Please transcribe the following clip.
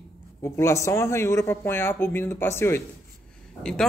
Vou pular só uma ranhura para apanhar a bobina do passe 8. Então,